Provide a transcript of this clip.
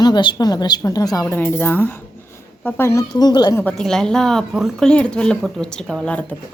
இன்னும் ப்ரஷ் பண்ணல, ப்ரஷ் பண்ணிட்டு நான் சாப்பிட வேண்டியதான். பாப்பா இன்னும் தூங்கலைங்க. பார்த்தீங்களா, எல்லா பொருட்களையும் எடுத்து வெளில போட்டு வச்சுருக்கா விளாட்றதுக்கு.